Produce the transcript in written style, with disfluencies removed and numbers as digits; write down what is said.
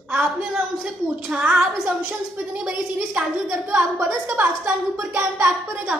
आपने ना उनसे पूछा, आप असम्पशंस पे इतनी बड़ी सीरीज कैंसिल करते हो, आपको पता है इसका पाकिस्तान के ऊपर क्या इम्पैक्ट पड़ेगा?